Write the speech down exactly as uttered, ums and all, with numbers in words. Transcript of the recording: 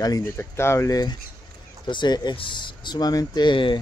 Indetectable. Entonces es sumamente.